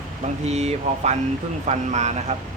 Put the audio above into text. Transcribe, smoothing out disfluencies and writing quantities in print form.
บางทีพอฟันเพิ่งฟันมานะครับ